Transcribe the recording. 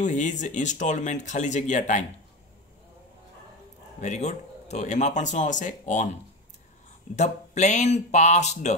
His installment ખાલી જગ્યા time. Very good. તો એમાં પણ શું આવશે? On. The plane passed.